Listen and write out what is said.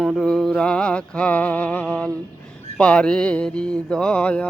রাখাল পারেরি দয়া।